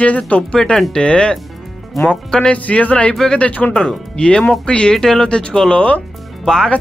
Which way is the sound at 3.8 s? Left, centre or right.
Centre.